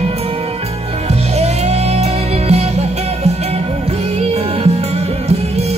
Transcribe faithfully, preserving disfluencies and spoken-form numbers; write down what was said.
And it never, ever, ever will, will.